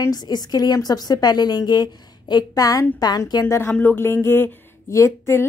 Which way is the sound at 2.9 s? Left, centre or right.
Left.